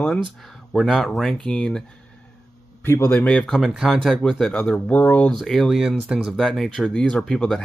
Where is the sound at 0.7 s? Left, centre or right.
Centre.